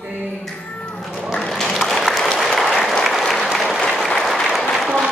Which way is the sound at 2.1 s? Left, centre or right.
Centre.